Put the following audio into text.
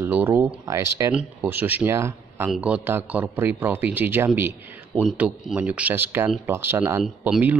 Seluruh ASN, khususnya anggota Korpri Provinsi Jambi, untuk menyukseskan pelaksanaan pemilu.